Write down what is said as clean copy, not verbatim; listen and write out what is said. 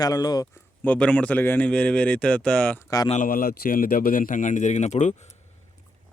కాలంలో బొబ్బరి ముడతలు కానీ వేరే వేరే ఇతర కారణాల వల్ల చేనులు దెబ్బతింటం కానీ జరిగినప్పుడు.